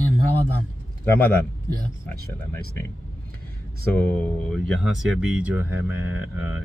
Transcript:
Ramadan. Ramadan. Yes. माशाल्लाह, nice name. सो यहाँ से अभी जो है मैं